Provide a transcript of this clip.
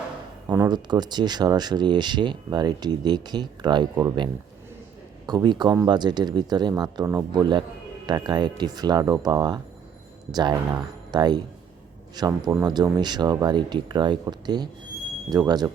অনুরোধ করছি, সরাসরি এসে বাড়িটি দেখে ক্রয় করবেন। খুবই কম বাজেটের ভিতরে মাত্র 90 লাখ টাকায় একটি ফ্ল্যাটও পাওয়া যায় না। তাই সম্পূর্ণ জমি সহ বাড়িটি ক্রয় করতে যোগাযোগ।